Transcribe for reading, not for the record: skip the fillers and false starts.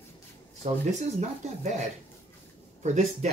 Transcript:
So this is not that bad for this deck.